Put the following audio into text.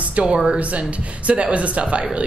Stores, and so that was the stuff I really